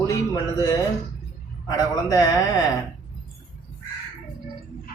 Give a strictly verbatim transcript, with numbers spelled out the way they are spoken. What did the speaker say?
கூலியும் பண்ணுது. அட குழந்தை.